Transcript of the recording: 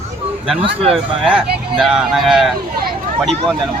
தினமும் ஸ்கூலில் வைப்பாங்க. நாங்கள் படிப்போம் தினமும்.